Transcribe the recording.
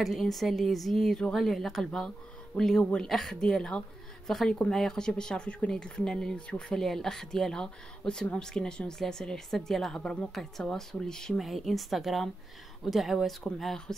هذا الإنسان اللي يزيد وغالي على قلبها واللي هو الأخ ديالها. فخليكم معايا خوتي باش تعرفوا شكون هي الفنانة اللي توفى ليها الأخ ديالها، وتسمعوا مسكينه شنو نزلات على الحساب ديالها عبر موقع التواصل الاجتماعي انستغرام، ودعواتكم معاها.